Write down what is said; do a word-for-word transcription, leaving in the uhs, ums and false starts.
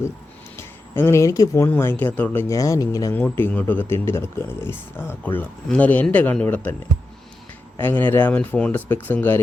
അങ്ങനെ എനിക്ക് ഫോൺ വാങ്ങിക്കാത്തതുകൊണ്ട് ഞാനിങ്ങനെ അങ്ങോട്ടും ഇങ്ങോട്ടുമൊക്കെ തെണ്ടി നടക്കുകയാണ് ഗൈസ്. ആ കൊള്ളാം, എന്നാലും എന്റെ കണ്ണ് ഇവിടെ തന്നെ. അങ്ങനെ രാമൻ ഫോണിന്റെ സ്പെക്സും കാര്യം.